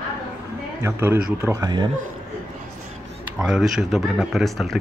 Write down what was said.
Ja to ryżu trochę jem, ale ryż jest dobry na perystaltykę.